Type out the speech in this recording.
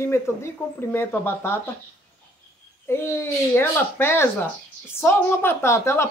De comprimento a batata. E ela pesa, só uma batata, ela